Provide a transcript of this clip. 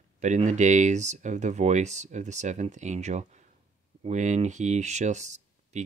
But in the days of the voice of the seventh angel, when he shall